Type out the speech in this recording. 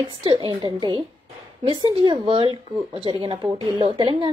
Next ఏంటంటే miss India world కు జరిగిన పోటీల్లో తెలంగాణ.